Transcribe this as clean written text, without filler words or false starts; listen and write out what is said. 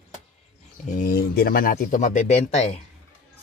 Eh, hindi naman natin ito mabebenta eh.